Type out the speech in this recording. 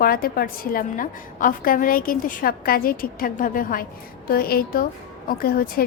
পড়াতে পারছিলাম না। অফ ক্যামেরায় কিন্তু সব কাজই ঠিকঠাকভাবে হয়। তো এই তো ওকে হচ্ছে।